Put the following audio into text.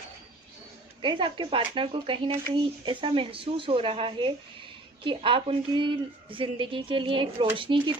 Guys, आपके partner को कहीं ना कहीं ऐसा महसूस हो रहा है कि आप उनकी ज़िंदगी के लिए एक रोशनी की।